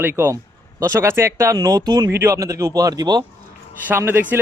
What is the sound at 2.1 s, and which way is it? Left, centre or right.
Speech, right.